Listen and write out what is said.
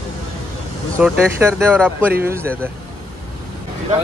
सो test करते हैं और आपको रिव्यूज़ देते हैं।